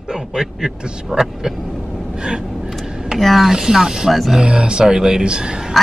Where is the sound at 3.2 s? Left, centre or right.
Centre.